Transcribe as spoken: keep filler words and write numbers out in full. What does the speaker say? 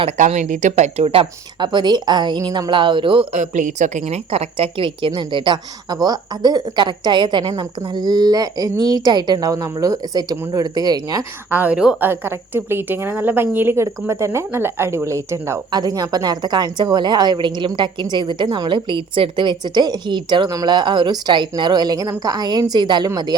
നടക്കാൻ വേണ്ടിയിട്ട് പറ്റും കേട്ടോ. അപ്പോൾ ഇത് ഇനി നമ്മൾ ആ ഒരു പ്ലേറ്റ്സൊക്കെ ഇങ്ങനെ കറക്റ്റാക്കി വെക്കുന്നുണ്ട് കേട്ടോ. അപ്പോൾ അത് കറക്റ്റായാൽ തന്നെ നമുക്ക് നല്ല നീറ്റായിട്ടുണ്ടാവും. നമ്മൾ സെറ്റ് മുണ്ട് എടുത്ത് കഴിഞ്ഞാൽ ആ ഒരു കറക്റ്റ് പ്ലേറ്റ് ഇങ്ങനെ നല്ല ഭംഗിയിൽ കിടക്കുമ്പോൾ തന്നെ നല്ല അടിപൊളിയായിട്ടുണ്ടാവും. അത് ഞാൻ ഇപ്പോൾ നേരത്തെ കാണിച്ച പോലെ എവിടെയെങ്കിലും ടക്കിൻ ചെയ്തിട്ട് നമ്മൾ പ്ലീറ്റ്സ് എടുത്ത് വെച്ചിട്ട് ഹീറ്ററോ നമ്മൾ ആ ഒരു സ്ട്രൈറ്റ്നറോ അല്ലെങ്കിൽ നമുക്ക് അയൺ ചെയ്താലും മതി.